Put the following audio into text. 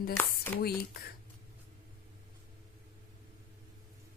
This week.